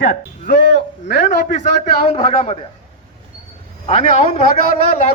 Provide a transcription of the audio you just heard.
जो main office आहे ते औंध भागामध्ये आहे. आणि औंध भागाला.